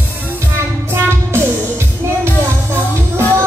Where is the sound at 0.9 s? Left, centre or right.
Right.